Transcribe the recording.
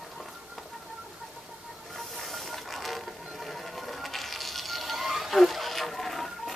(no speech)